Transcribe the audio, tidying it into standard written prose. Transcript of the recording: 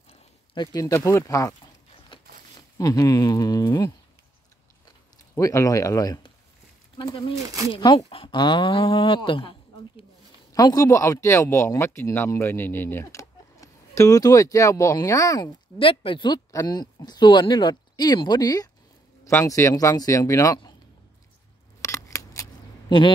ให้กินแต่พืชผัก อื้อหือ อุ้ย อร่อย อร่อย มันจะไม่เหม็น เฮา อ๋อ ตัว ค่ะ ลองกินดู เฮาคือบ่เอาแจ่วบองมากินนำเลย นี่ นี่ นี่ ถือถ้วยแจ่วบองย่าง เด็ดไปสุดอันสวนนี่เหรอ อิ่มพอดี ฟังเสียง ฟังเสียงพี่น้อง อื้อหื